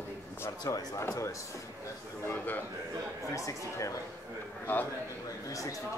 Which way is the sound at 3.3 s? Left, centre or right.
Left.